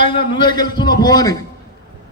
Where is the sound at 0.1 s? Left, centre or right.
Left.